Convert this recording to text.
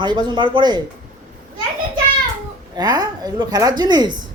হাঁড়ি বাসন বার করে। হ্যাঁ, এগুলো খেলার জিনিস।